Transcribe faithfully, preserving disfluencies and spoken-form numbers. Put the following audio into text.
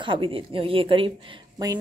भी देती हूँ। ये करीब महीने।